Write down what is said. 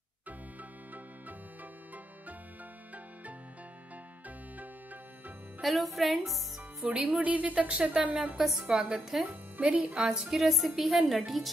Hello friends, foodie Moody with Akshata में आपका स्वागत है। मेरी आज की रेसिपी है नटी।